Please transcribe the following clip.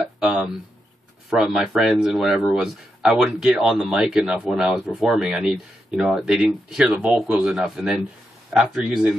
from my friends and whatever was I wouldn't get on the mic enough when I was performing. I need, you know, they didn't hear the vocals enough. And then after using